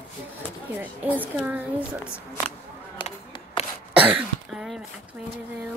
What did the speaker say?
Here it is, guys. I've activated it a